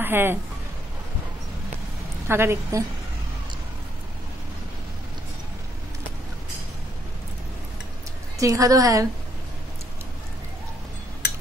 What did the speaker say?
है, खाकर देखते हैं। तीखा तो है।